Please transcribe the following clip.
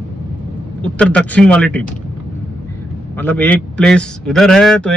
उत्तर दक्षिण वाली टीम, मतलब एक प्लेस इधर है तो।